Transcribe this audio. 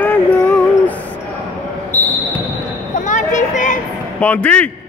Come on, defense. Come on, D.